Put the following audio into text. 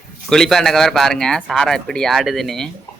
குளிப்பாண்ட cover பாருங்க, சாரா எப்படி ஆடுதுன்னு.